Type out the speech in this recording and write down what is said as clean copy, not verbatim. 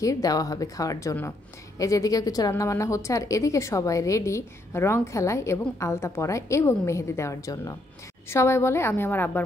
ক্ষীর দেওয়া হবে খাওয়ার জন্য। এই যে এদিকে কিছু রান্নাবান্না হচ্ছে, আর এদিকে সবাই রেডি রং খেলায় এবং আলতা পরায় এবং মেহেদি দেওয়ার জন্য। সবাই বলে আমি আমার আব্বার।